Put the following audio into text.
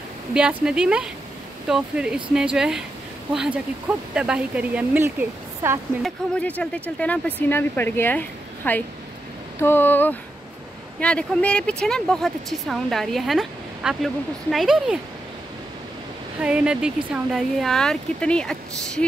ब्यास नदी में, तो फिर इसने जो है वहाँ जाके खूब तबाही करी है मिलके साथ में। देखो मुझे चलते चलते ना पसीना भी पड़ गया है। हाय, तो यहाँ देखो मेरे पीछे ना बहुत अच्छी साउंड आ रही है ना, आप लोगों को सुनाई दे रही है? हाय, नदी की साउंड आ रही है यार, कितनी अच्छी।